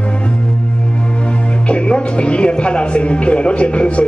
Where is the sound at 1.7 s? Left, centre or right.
Left.